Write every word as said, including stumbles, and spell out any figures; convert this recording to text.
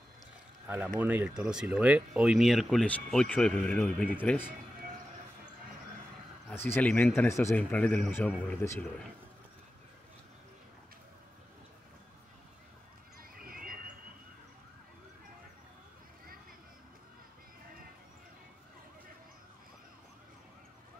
A la mona y el toro Siloé, hoy miércoles ocho de febrero de dos mil veintitrés. Así se alimentan estos ejemplares del Museo Popular de Siloé.